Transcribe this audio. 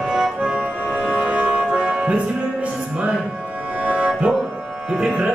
Над землей месяц май, молод и прекрасен.